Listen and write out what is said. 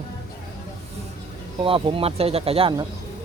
เพราะว่าผมมัดใส่จักรยานนะ